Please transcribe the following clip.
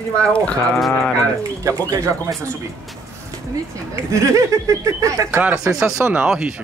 Cara. Daqui a pouco ele já começa a subir. Cara, sensacional, Richard.